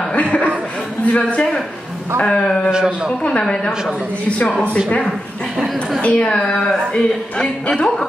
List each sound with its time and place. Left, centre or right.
0.1 s a sound: left
1.0 s a man's voice: left
2.7 s a man's voice: centre
3.3 s a woman's voice: centre
4.8 s a woman's voice: centre